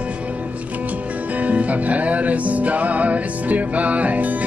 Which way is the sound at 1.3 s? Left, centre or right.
Right.